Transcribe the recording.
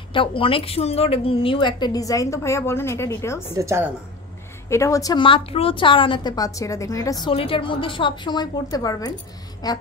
এটা অনেক সুন্দর এবং নিউ একটা ডিজাইন। তো ভাইয়া বলেন এটা ডিটেলস। এটা 4 আনা। এটা হচ্ছে মাত্র 4 আনাতে পাচ্ছে। এটা দেখুন, এটা সলিডের মধ্যে সব সময় পড়তে পারবেন।